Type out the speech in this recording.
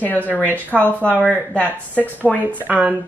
Potatoes or ranch cauliflower. That's 6 points on